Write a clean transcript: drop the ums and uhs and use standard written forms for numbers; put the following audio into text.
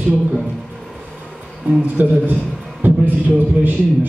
Поселка сказать, попросить у вас прощения.